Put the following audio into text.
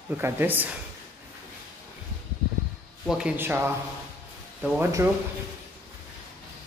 Look at this. Walk-in shower, the wardrobe.